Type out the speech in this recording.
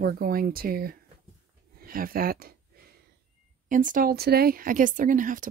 We're going to have that installed today. I guess they're going to have to